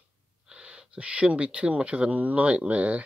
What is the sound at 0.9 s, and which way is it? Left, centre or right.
Speech, right.